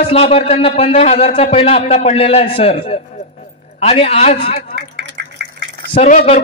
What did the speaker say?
लाभार्थ्यांना 15,000चा पहिला हप्ता पडलेला आहे सर. आणि आज सर्व.